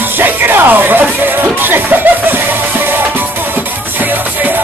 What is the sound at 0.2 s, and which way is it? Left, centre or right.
Music, right.